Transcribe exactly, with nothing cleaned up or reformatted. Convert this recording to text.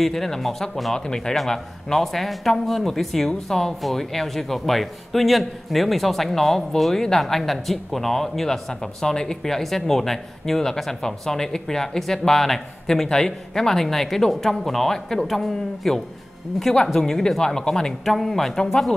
Thế nên là màu sắc của nó thì mình thấy rằng là nó sẽ trong hơn một tí xíu so với lờ giê giê bảy. Tuy nhiên nếu mình so sánh nó với đàn anh đàn chị của nó như là sản phẩm Sony Xperia ích zét một này, như là các sản phẩm Sony Xperia ích zét ba này, thì mình thấy cái màn hình này, cái độ trong của nó ấy, cái độ trong kiểu khi các bạn dùng những cái điện thoại mà có màn hình trong mà trong vắt luôn.